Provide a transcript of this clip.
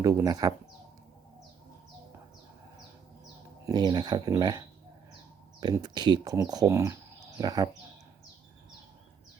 ดูนะครับ นี่นะครับเห็นไหม เป็นขีดคมๆนะครับ